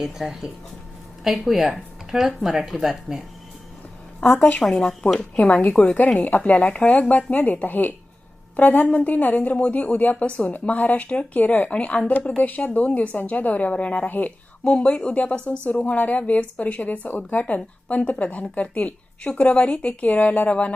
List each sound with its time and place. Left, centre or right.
0.0 s speech: centre
4.2 s a woman's voice: left
4.6 s speech: centre
5.8 s a woman's voice: left
10.5 s a woman's voice: left
14.6 s a woman's voice: left